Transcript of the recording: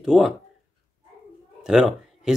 Ó. Tá vendo?